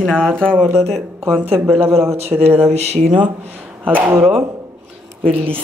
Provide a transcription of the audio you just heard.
Guardate quanto è bella, ve la faccio vedere da vicino. Adoro, bellissima.